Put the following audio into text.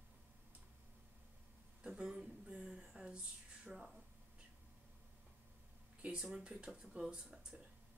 The Moon Man has dropped. Okay, someone picked up the blow, so that's good.